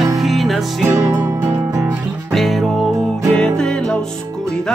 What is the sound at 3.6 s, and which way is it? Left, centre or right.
Music, centre.